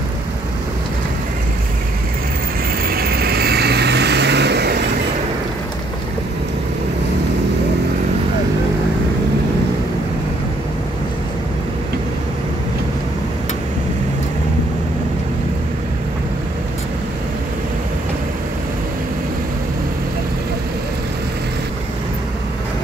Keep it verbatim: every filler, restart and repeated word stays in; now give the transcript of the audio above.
(no speech)